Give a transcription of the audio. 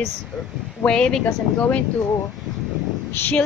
This way because I'm going to Shell.